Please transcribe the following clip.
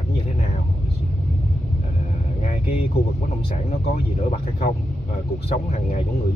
Như thế nào, ngay cái khu vực bất động sản nó có gì nổi bật hay không, cuộc sống hàng ngày của người.